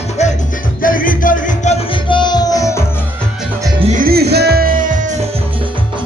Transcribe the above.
¡Ey! ¡Y el grito, el grito, el grito! Y dice...